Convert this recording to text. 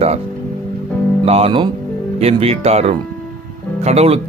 நானும் என் வீட்டாரும் கடவுளுக்கு.